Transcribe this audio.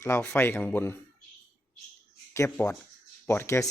ราวไฟข้างบน แกปอดแก